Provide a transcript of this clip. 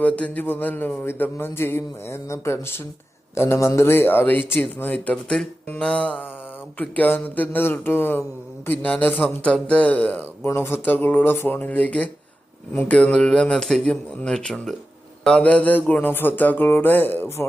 25 മുതൽ വിതരണം ചെയ്യും എന്ന് പെൻഷൻ ധനമന്ത്രി അറിയിച്ചിരുന്നു. ഇത്തരത്തിൽ പ്രഖ്യാപനത്തിന്റെ തൊട്ട് പിന്നാലെ സംസ്ഥാനത്തെ ഗുണഭോക്താക്കളുടെ ഫോണിലേക്ക് മുഖ്യമന്ത്രിയുടെ മെസ്സേജും വന്നിട്ടുണ്ട്. അതായത് ഗുണഭോക്താക്കളുടെ ഫോൺ.